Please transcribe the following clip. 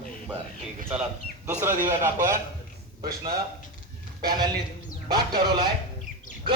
बरं, ठीक आहे, चला दुसरा देऊयात आपण प्रश्न. पॅनलनी बाद ठरवलाय.